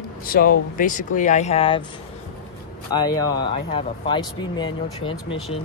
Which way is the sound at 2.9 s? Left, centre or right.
Centre.